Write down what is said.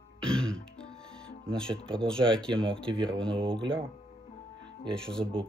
Значит, продолжая тему активированного угля, я еще забыл.